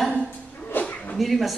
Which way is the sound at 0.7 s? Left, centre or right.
Left.